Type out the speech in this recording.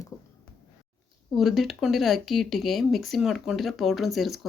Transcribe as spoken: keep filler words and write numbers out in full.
ಹುರಿದಿಟ್ಕೊಂಡಿರೋ ಅಕ್ಕಿ ಹಿಟ್ಟಿಗೆ ಮಿಕ್ಸಿ ಮಾಡ್ಕೊಂಡಿರೋ ಪೌಡ್ರನ್ನ ಸೇರಿಸ್ಕೊ.